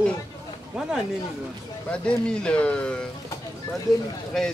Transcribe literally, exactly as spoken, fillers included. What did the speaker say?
Wana nini wana? Ba deux mille, ba deux mille treize.